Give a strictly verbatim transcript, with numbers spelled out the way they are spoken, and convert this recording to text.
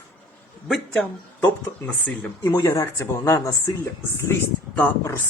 Биттям, тобто насиллям. І моя реакція була на насилля злість та.